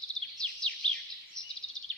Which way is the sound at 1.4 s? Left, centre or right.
Right.